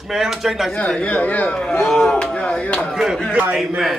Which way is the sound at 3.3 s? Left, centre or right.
Right.